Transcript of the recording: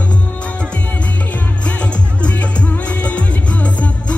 तेरी आंखें दिखाए मुझको।